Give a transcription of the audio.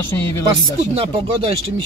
Paskudna pogoda, jeszcze mi